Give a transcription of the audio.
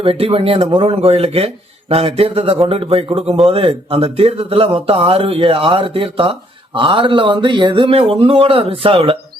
வெற்றி பண்ணி அந்த முருகன் கோயிலுக்கு நாங்கள் தீர்த்தத்தை கொண்டுட்டு போய் கொடுக்கும்போது அந்த தீர்த்தத்தில் மொத்தம் 6 தீர்த்தம். 6ல் வந்து எதுவுமே ஒன்னோட மிஸ் ஆகல.